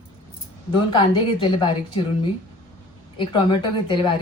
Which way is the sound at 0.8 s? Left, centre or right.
Centre.